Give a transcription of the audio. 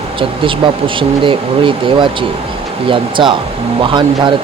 जगदीशबापू शिंदे उरळी देवाचे यांचा महान भारत.